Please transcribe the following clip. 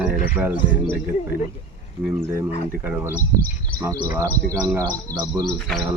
ఏడుపాయల దేవుని దగ్గరికి పోయినాం. మేము లేము ఇంటికాడ వాళ్ళం. మాకు ఆర్థికంగా డబ్బులు.